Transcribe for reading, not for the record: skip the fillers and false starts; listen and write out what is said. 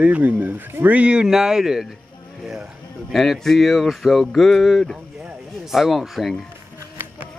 Leaving this. Reunited. Yeah. And it feels so good. Oh, yeah, it is. I won't sing.